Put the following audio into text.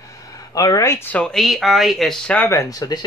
Alright, so AI is 7. So this